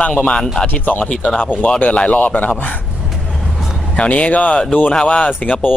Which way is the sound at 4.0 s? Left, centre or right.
Left.